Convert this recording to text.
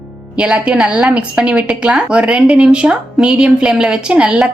எல்லாத்தையும் நல்லா மிக்ஸ் பண்ணி விட்டுக்கலாம். ஒரு 2 நிமிஷம் மீடியம் ஃப்ளேம்ல வச்சு நல்லா